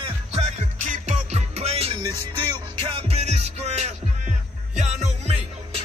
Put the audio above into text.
Cracker keep on complaining and still copy the scram. Y'all know me.